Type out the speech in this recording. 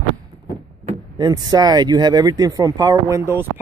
Inside, you have everything from power windows,